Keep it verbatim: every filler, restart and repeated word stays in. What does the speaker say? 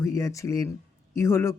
হইয়াছিলেন। ইহলোক।